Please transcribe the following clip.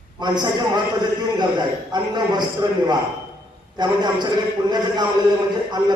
माणसाच्या महत्वाच्या तीन गरजा आहेत: अन्न, वस्त्र, निवारा. त्यामध्ये आमच्याकडे पुण्याचं काम आलेलं आहे म्हणजे अन्न.